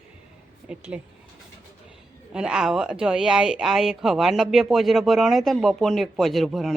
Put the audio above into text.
એટલે. અને આ જો આ એક હવારનો બે પોજરો ભરણો હતો ને બપોરનો એક પોજરો ભરણો.